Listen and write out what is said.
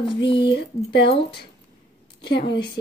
The belt, can't really see.